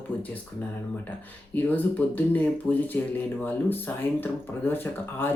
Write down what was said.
పూజ చేసుకున్నారనమాట. ఈరోజు పొద్దున్నే పూజ చేయలేని వాళ్ళు సాయంత్రం ప్రదోష 6.